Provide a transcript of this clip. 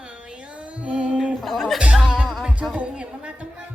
เป็นชั่วโมงเห็นมันน่าต้องนั่ง